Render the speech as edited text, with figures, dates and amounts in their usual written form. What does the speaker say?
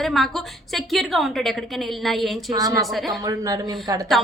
మాకు సెక్యూర్ గా ఉంటాడు, ఎక్కడికైనా వెళ్ళినా ఏం చేసినా సరే. తమ్ముడు ఉన్నాడు, మేము కడతాం.